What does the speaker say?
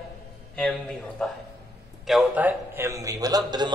MV होता है। क्या होता है? MV, मतलब।